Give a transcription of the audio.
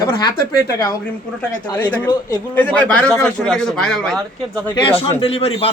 এবার হাতে পেয়ে টাকা, অগ্রিম কোনো টাকা দিতে হবে না। এই দেখেন, এগুলো এই যে ভাই ভাইরাল কালেকশন, এটা কিন্তু ভাইরাল ভাই। মার্কেট যাচাই করে ক্যাশ অন আসেন। ডেলিভারি।